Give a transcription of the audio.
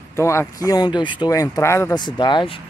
Então aqui onde eu estou é a entrada da cidade.